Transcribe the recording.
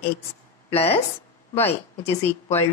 X plus Y, which is equal.